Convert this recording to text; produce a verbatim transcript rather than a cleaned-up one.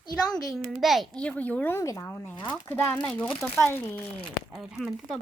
이런 게 있는데 이거 요런 게 나오네요. 그 다음에 요것도 빨리 한번 뜯어.